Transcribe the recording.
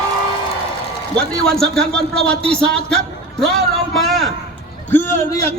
วันนี้วันสำคัญวันประวัติศาสตร์ครับ เพราะเรามาเพื่อเรียก